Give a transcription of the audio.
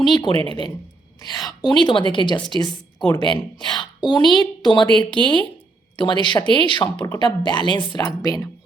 উনি করে নেবেন, উনি তোমাদেরকে জাস্টিস করবেন, উনি তোমাদেরকে তোমাদের সাথে সম্পর্কটা ব্যালেন্স রাখবেন।